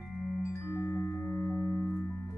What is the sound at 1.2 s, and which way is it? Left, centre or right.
Marimba, centre.